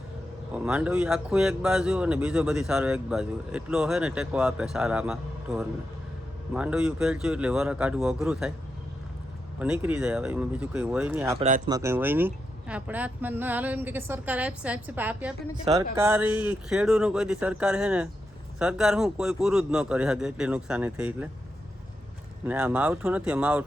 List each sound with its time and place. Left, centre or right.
0.5 s speech: centre
9.6 s speech: centre
11.3 s speech: right
11.7 s speech: centre
22.4 s speech: centre